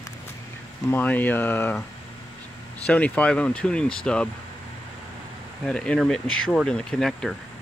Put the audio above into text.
My 75 ohm tuning stub had an intermittent short in the connector.